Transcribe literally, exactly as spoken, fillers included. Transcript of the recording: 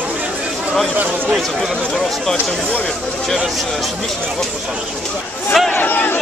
Справді провокується дуже нездорова ситуація у Львові через суміщення двох посад.